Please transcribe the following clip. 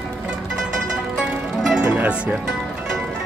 من آسيا.